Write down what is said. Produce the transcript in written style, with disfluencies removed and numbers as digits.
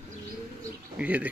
ये देखें।